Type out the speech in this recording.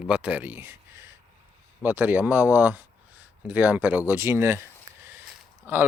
Baterii. Bateria mała, 2 amperogodziny, ale